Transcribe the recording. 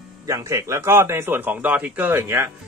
อย่างเทคแล้วก็ในส่วนของ draw trigger อย่างเงี้ย